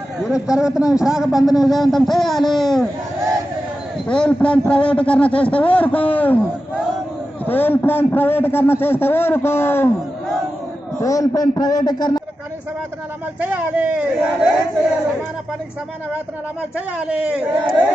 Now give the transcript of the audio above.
ఈరోజు జరుగుతున్న విశాఖ బంద్ను విజయవంతం చేయాలి. స్టీల్ ప్లాంట్ ప్రైవేటీకరణ చేస్తే ఊరుకో. స్టీల్ ప్లాంట్ ప్రైవేటీకరణ చేస్తే ఊరుకో. స్టీల్ ప్లాంట్ ప్రైవేటీకరణ, కనీస వేతనాలు అమలు చేయాలి. సమాన పనికి సమాన వేతనాలు అమలు చేయాలి.